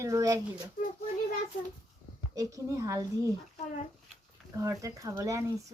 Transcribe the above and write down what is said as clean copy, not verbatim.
লৈ আহিলোঁ। এইখিনি হালধি ঘৰতে খাবলৈ আনিছোঁ।